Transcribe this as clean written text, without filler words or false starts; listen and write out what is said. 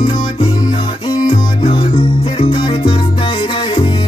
Take the car to the stage.